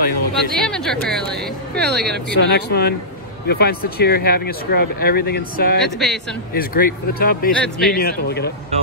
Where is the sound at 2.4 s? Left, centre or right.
Left.